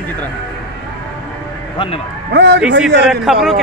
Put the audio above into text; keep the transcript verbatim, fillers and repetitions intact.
जीत रहे हैं। धन्यवाद। इसी तरह खबरों के।